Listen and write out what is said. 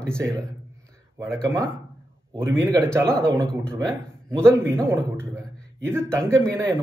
அப்படி செய்யலை. வழக்கமாக ஒரு மீன் கிடைச்சாலும் அதை உனக்கு விட்டுருவேன், முதல் மீனை உனக்கு விட்டுருவேன். இது தங்க மீனை.